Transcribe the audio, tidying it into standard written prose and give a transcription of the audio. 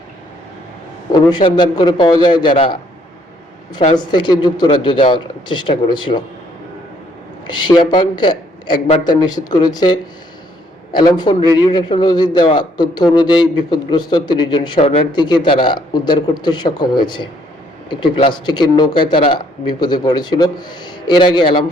অনুসন্ধান করে পাওয়া যায় যারা ফ্রান্স থেকে যুক্তরাজ্য যাওয়ার চেষ্টা করেছিল। শিয়াপাঙ্ক এক বার্তা নিশ্চিত করেছে, অ্যালার্মফোন রেডিও টেকনোলজির দেওয়া তথ্য অনুযায়ী বিপদগ্রস্ত 30 জন শরণার্থীকে তারা উদ্ধার করতে সক্ষম হয়েছে। একটি প্লাস্টিকের নৌকায় তারা বিপদে পড়েছিল। এর আগে অ্যালার্ম।